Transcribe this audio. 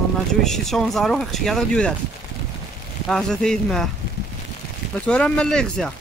Narǧu yecci ca unẓar, waxxa xci ɛad ɣ-d-yudat. Aɛzat aytma. Ma twaram ma lla iɣza.